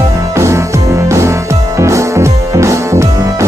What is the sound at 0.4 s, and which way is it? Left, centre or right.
Music, right.